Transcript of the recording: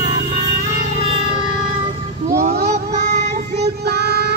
वो।